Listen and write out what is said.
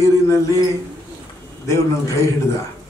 ನೀರಿನಲ್ಲಿ ದೇವ್ರು ನನ್ನ ಕೈ ಹಿಡಿದ.